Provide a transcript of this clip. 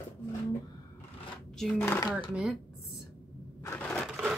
Junior Heart Mints.